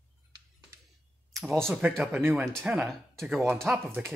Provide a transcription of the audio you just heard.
I've also picked up a new antenna to go on top of the